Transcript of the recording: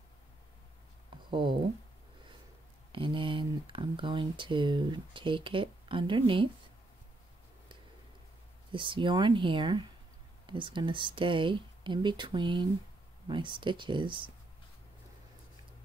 A hole, and then I'm going to take it underneath. This yarn here is going to stay in between my stitches.